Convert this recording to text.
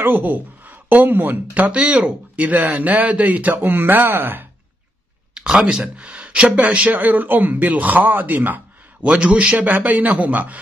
أم تطير إذا ناديت أماه. خامسا، شبه الشاعر الأم بالخادمة، وجه الشبه بينهما.